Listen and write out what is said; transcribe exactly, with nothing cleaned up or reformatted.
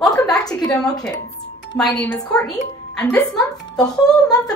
Welcome back to Kodomo Kids. My name is Courtney, and this month, the whole month of